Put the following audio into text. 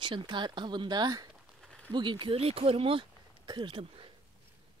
Çıntar avında bugünkü rekorumu kırdım.